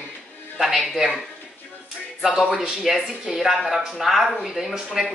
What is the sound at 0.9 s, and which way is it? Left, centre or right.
Speech, centre.